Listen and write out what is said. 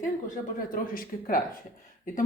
Клітинку вже буде трошечки краще. І тому